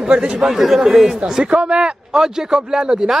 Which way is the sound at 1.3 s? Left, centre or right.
Right.